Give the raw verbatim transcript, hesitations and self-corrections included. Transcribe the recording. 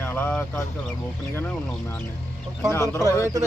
అలా కాదు కదా, ఓపెన్గానే ఉన్నాం మేము అన్ని. అన్ని అందరూ. ప్రైవేట్.